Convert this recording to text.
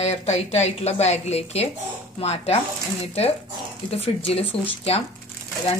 Air tight ആയിട്ടുള്ള ബാഗിലേക്ക് മാറ്റാം. എന്നിട്ട് ഇത് ഫ്രിഡ്ജിൽ സൂക്ഷിക്കാം.